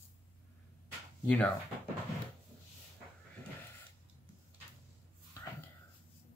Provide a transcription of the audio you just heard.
You know.